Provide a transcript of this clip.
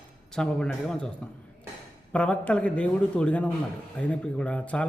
చంపబడినట్టుగా మనం చూస్తాం. ప్రవక్తలకి దేవుడు తోడుగానే ఉన్నాడు. అయినప్పటికీ కూడా చాలా.